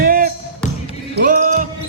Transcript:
Hook.